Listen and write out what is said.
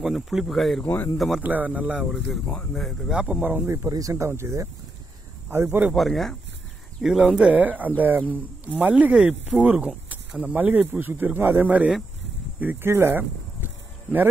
கொஞ்சம் புளிப்பு காய் இருக்கும். இந்த மரத்தில் நல்லா ஒரு இது இருக்கும். இந்த வேப்ப மரம் வந்து இப்போ ரீசெண்டாக வந்துச்சு. அது பிறகு பாருங்கள், இதில் வந்து அந்த மல்லிகை பூ இருக்கும். அந்த மல்லிகை பூ சுற்றி இருக்கும். அதே மாதிரி இது கீழே நிறைய.